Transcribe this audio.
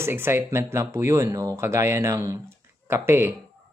Excitement lang po yun, o kagaya ng kape.